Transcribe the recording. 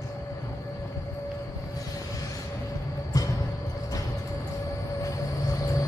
(no speech)